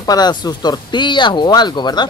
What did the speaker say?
Para sus tortillas o algo, ¿verdad?